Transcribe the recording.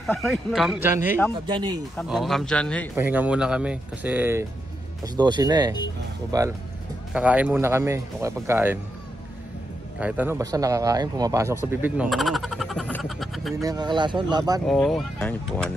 Camp John Hay? Camp John Hay. Oh, Camp John Hay. Pahinga muna kami kasi alas 12 na eh. So, kakain muna kami. Okay, pagkain. Kahit ano, basta nakakain, pumapasok sa bibig, no? Hindi na yung kakalason, laban. Oo. Ay, 200.